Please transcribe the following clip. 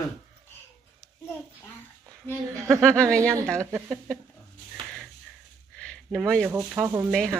Mẹ nhân tử. Nó mới vô hộp phó hộp mẹ hả?